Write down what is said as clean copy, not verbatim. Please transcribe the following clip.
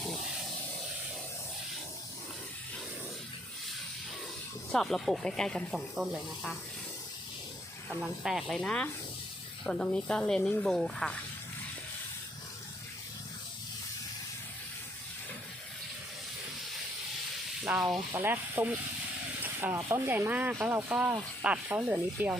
ชอบเราปลูกใกล้ๆกันสองต้นเลยนะคะ กำลังแตกเลยนะ ส่วนตรงนี้ก็เลนนิ่งโบค่ะ เราตอนแรก ต้นใหญ่มากแล้วเราก็ตัดเขาเหลือนิดเดียว